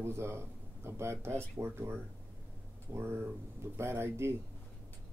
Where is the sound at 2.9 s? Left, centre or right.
Right.